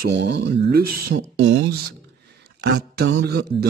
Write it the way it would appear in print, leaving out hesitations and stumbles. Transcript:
Leson 11, Attendre.